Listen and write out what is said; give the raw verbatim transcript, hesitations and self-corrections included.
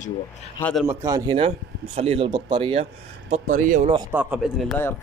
جوا. هذا المكان هنا مخليه للبطارية، بطارية ولوح طاقة بإذن الله.